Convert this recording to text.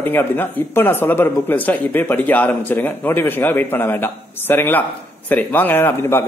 அப்படின்னா இப்போ நான் சொல்ல போற புக் லிஸ்ட்டை இப்பயே படிக்க ஆரம்பிச்சிருங்க. நோட்டிபிகேஷனுக்காக வெயிட் பண்ண வேண்டாம், சரிங்களா? சரி வாங்க என்ன அப்படின்னு பார்க்கலாம்.